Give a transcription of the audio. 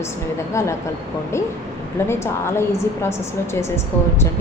చూస్తున్న విధంగా అలా కలుపుకోండి. ఇంట్లోనే చాలా ఈజీ ప్రాసెస్లో చేసేసుకోవచ్చండి.